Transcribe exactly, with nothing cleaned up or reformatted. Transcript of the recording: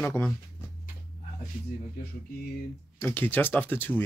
Nako mang? A ke tseba ke sho ke Okay, just after two.